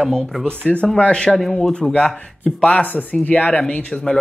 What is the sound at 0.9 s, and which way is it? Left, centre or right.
Speech, left.